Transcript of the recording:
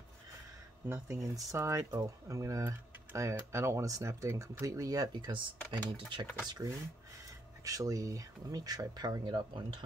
Nothing inside. Oh, I don't want to snap it in completely yet because I need to check the screen. Actually, let me try powering it up one time.